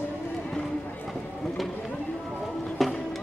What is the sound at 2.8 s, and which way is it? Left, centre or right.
Music, centre.